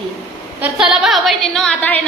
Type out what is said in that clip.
तर चला भाऊ बहिणींनो, आता आहे.